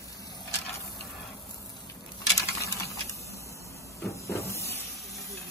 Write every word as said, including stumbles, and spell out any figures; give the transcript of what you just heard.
(no speech)